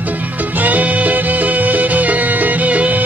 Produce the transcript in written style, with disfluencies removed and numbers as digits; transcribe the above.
(no speech)